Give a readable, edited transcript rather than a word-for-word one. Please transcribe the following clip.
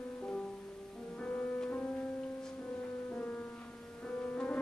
(no speech)